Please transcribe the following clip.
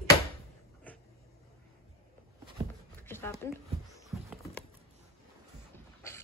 What just happened?